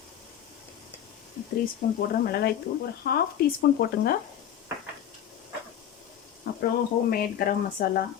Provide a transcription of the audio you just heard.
3 spoon போடுறேன் மிளகாய்த்தூள். ஒரு ஹாஃப் டீஸ்பூன் போட்டுங்க. அப்புறம் ஹோம் மேட் கரம் மசாலா.